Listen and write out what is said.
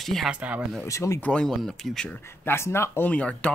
She has to have a nose. She's gonna be growing one in the future. That's not only our daughter.